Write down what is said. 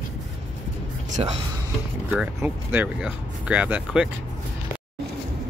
So, oh, there we go. Grab that quick.